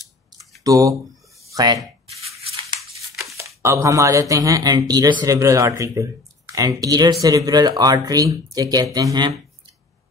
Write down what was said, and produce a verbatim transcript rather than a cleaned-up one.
तो खैर, अब हम आ जाते हैं anterior cerebral artery पे। Anterior cerebral artery क्या कहते हैं?